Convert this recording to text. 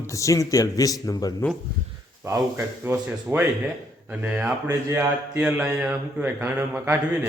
સિંગ તેલ 20 નંબરનું. તો આવું કંઈક પ્રોસેસ હોય છે. અને આપણે જે આ તેલ અહીંયા શું કહેવાય ઘાણામાં કાઢવીને.